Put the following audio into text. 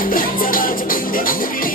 రచ్చరాజుకుంది.